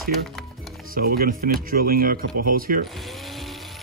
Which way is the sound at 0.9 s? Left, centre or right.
Right.